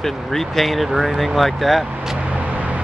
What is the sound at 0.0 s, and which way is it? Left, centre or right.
Speech, centre.